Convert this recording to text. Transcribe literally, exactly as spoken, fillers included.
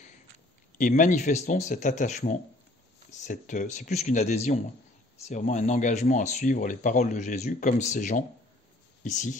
Et manifestons cet attachement, cette, c'est plus qu'une adhésion, hein. C'est vraiment un engagement à suivre les paroles de Jésus, comme ces gens ici.